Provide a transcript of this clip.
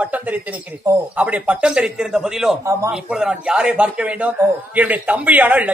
பட்டம் தரித்திருக்கிறேன். அப்படி பட்டம் தரித்திருந்த போதிலும் இப்பொழுது நான் யாரை பார்க்க வேண்டும்? என்னுடைய தம்பியான.